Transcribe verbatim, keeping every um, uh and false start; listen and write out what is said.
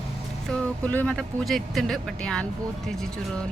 So ಕುಲು ಮತ್ತು ಪೂಜೆ ಇತ್ತುಂಡು, but ಯಾನ್ ಪೋತಿಜಿ ಚೂರು.